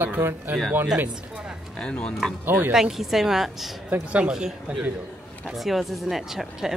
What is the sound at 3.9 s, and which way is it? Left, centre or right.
Speech, right.